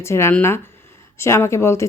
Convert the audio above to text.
রান্না। সে আমাকে বলতে।